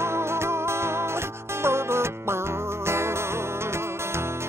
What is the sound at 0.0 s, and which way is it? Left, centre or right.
Music, right.